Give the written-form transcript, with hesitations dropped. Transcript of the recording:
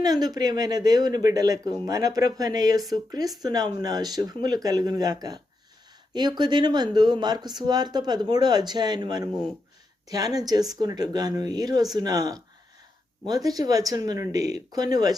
నందు ప్రియమైన దేవుని బిడ్డలకు మన ప్రభువైన యేసు క్రీస్తు నామున శుభములు కలుగునుగాక. ఈ యొక్క దినమందు మార్కు సువార్త 13వ అధ్యాయాన్ని మనము ధ్యానం చేసుకున్నట్టుగాను ఈ రోజున మొదటి వచనము నుండి కొన్ని.